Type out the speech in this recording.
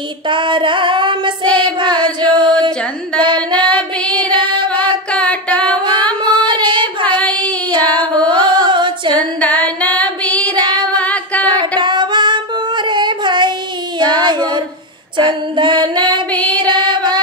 सीताराम से भजो। चंदन बीरवा कटवा मोरे भैया हो, चंदन बीरवा कटवा मोरे भैया, चंदन बीरवा।